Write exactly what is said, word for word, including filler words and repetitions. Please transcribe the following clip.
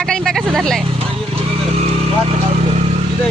काकांनी पाय कसं धरलाय.